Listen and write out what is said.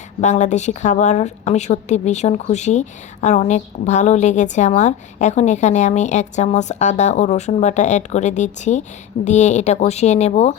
বাংলাদেশি খাবার। আমি সত্যি ভীষণ খুশি আর অনেক ভালো লেগেছে আমার। এখন এখানে আমি 1 চামচ আদা ও রসুন বাটা অ্যাড করে দিচ্ছি, দিয়ে এটা কষিয়ে নেব।